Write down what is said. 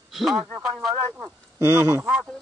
'Cause him from him a like mi.